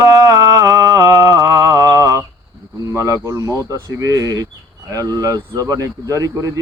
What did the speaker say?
যখন মালাকুল মউত আসিবে, আয় আল্লাহ, জবানে জারি করে।